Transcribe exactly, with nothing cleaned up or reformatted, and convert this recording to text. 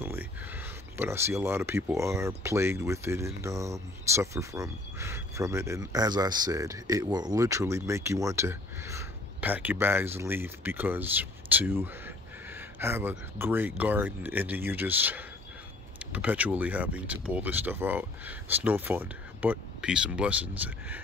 But I see a lot of people are plagued with it and um, suffer from, from it. And as I said, it will literally make you want to pack your bags and leave, because to have a great garden and then you're just perpetually having to pull this stuff out, it's no fun. But peace and blessings.